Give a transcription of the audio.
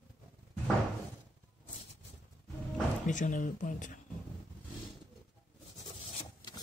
Each and every point.